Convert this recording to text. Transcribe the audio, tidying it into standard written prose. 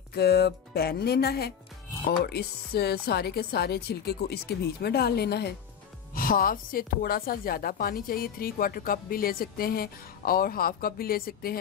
एक पैन लेना है और इस सारे के सारे छिलके को इसके बीच में डाल लेना है। हाफ से थोड़ा सा ज़्यादा पानी चाहिए, 3/4 कप भी ले सकते हैं और हाफ कप भी ले सकते हैं।